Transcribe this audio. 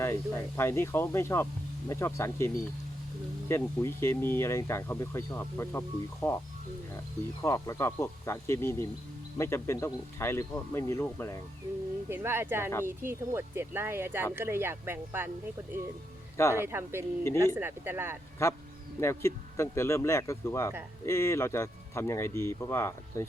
ใช่ ด้วย ไผ่นี่เขาไม่ชอบสารเคมี เช่นปุ๋ยเคมีอะไรต่างๆเขาไม่ค่อยชอบเขาชอบปุ๋ยคอกนะฮะปุ๋ยคอกแล้วก็พวกสารเคมีนี่ไม่จำเป็นต้องใช้เลยเพราะไม่มีโรคแมลง เห็นว่าอาจารย์ นะครับ มีที่ทั้งหมด7ไร่อาจารย์ก็เลยอยากแบ่งปันให้คนอื่น ก็ ก็เลยทำเป็น ทีนี้ ลักษณะเป็นตลาด ครับแนวคิดตั้งแต่เริ่มแรกก็คือว่า ค่ะ เอ๊ะเราจะทำยังไงดี เพราะว่าใน